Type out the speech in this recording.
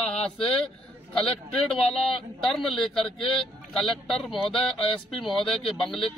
से कलेक्ट्रेट वाला टर्न लेकर के कलेक्टर महोदय, एसपी महोदय के बंगले।